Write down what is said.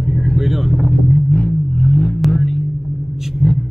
What are you doing? Burning.